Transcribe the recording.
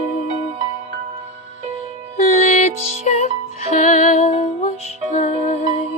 Let your power shine.